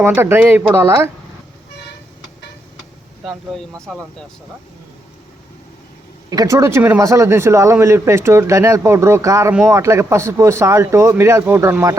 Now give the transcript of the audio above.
అంతా డ్రై అయిపోవాలా. దాంట్లో ఈ మసాలా అంతా వేస్తారా? ఇక్కడ చూడొచ్చు మీరు మసాలా దినుసులు, అల్లం వెల్లుల్లి పేస్ట్, ధనియాల పౌడరు, కారము, అట్లాగే పసుపు, సాల్ట్, మిరియాల పౌడర్ అనమాట.